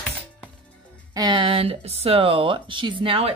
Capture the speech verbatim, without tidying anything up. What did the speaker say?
And so she's now at